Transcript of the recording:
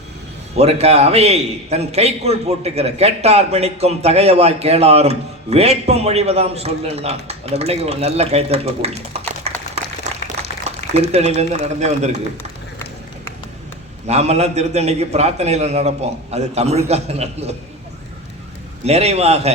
ஒரு அவையை தன் கைக்குள் போட்டுக்கிற கேட்டார் பிணிக்கும் தகையவாய் கேளாரும் வேட்பம் மொழிவதாம் சொல்லுன்னா அந்த பிள்ளைக்கு ஒரு நல்ல கைத்தட்டல் கொடுக்கும். திருத்தணியிலேருந்து நடந்தே வந்திருக்கு. நாமெல்லாம் திருத்தணிக்கு பிரார்த்தனையில் நடப்போம், அது தமிழுக்காக நடந்து. நிறைவாக.